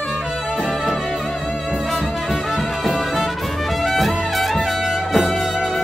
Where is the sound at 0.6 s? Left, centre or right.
Centre.